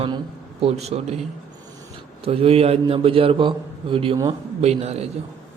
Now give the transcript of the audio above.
ભૂલશો નહીં. તો જોઈએ આજના બજાર ભાવ, વિડીયોમાં બન્યા રહેજો.